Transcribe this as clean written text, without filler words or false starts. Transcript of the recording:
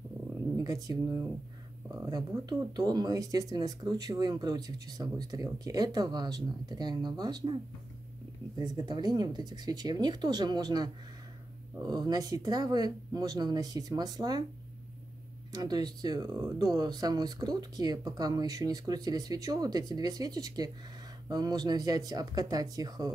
негативную работу, то мы, естественно, скручиваем против часовой стрелки. Это важно, это реально важно при изготовлении вот этих свечей. В них тоже можно вносить травы, можно вносить масла. То есть до самой скрутки, пока мы еще не скрутили свечу, вот эти две свечечки можно взять, обкатать их.